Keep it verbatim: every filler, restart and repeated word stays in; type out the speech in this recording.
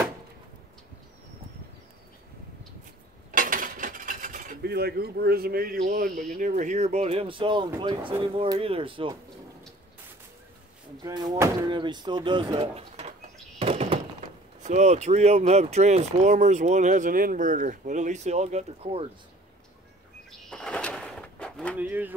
It'd be like Uberism eighty-one, but you never hear about him selling plates anymore either, so I'm kind of wondering if he still does that. So three of them have transformers, one has an inverter, but at least they all got their cords. And then the usual.